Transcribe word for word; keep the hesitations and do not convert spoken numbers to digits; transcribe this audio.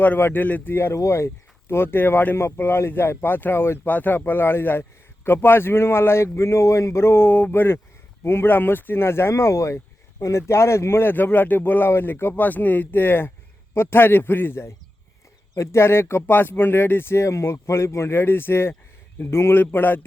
વાઢેલી તૈયાર હોય તો તે વાડીમાં પલાળી જાય, પાથરા હોય તો પાથરા પલાળી જાય. કપાસ વીણવા લાયક બીનો હોય ને બરોબર ભૂંબળા મસ્તીના જામ્યા હોય અને ત્યારે જ મળે ધબડાટી બોલાવે એટલે કપાસની તે પથારી ફરી જાય. અત્યારે કપાસ પણ રેડી છે, મગફળી પણ રેડી છે, ડુંગળી પણ.